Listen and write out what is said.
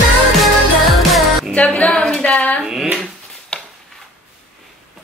자, 그다음입니다.